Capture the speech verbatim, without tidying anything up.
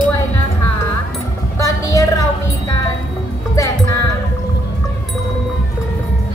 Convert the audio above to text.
ด้วยนะคะ ตอนนี้เรามีการแจกน้ำ